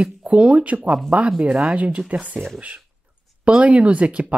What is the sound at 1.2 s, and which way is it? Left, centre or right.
Speech, right.